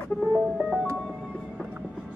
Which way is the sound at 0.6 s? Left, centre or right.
Centre.